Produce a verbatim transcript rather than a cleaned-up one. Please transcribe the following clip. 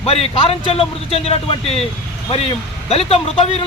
మరి కారంచెల్లో మృతి చెందినటువంటి మరి దళిత మృతవీరుల.